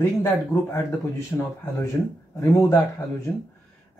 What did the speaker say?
Bring that group at the position of halogen, remove that halogen.